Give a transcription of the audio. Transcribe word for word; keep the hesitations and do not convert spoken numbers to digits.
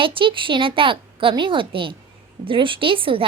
क्षीणता कमी होते, दृष्टी सुधारते.